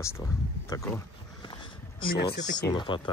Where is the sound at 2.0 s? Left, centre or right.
Centre.